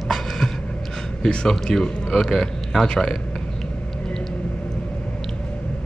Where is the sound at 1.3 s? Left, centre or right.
Centre.